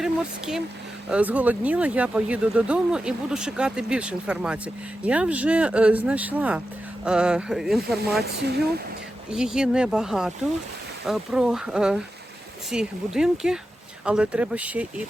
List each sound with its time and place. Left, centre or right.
0.0 s speech: centre
8.2 s speech: right
9.3 s speech: centre